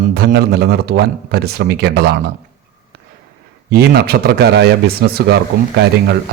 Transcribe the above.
ബന്ധങ്ങൾ നിലനിർത്തുവാൻ പരിശ്രമിക്കേണ്ടതാണ്. ഈ നക്ഷത്രക്കാരായ ബിസിനസ്സുകാർക്കും കാര്യങ്ങൾ